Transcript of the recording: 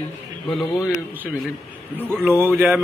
वो लोगों के उससे मिले, लोगों को जो है।